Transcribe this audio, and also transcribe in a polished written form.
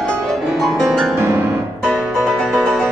(no speech)